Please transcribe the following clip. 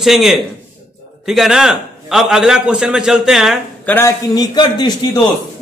पूछेंगे, ठीक है ना। अब अगला क्वेश्चन में चलते हैं। करा है कि निकट दृष्टि दोष।